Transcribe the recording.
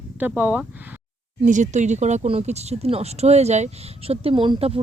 পাওয়া। নিজের তৈরি করা কোনো কিছু যদি নষ্ট হয়ে যায়, সত্যি মনটা পুরো।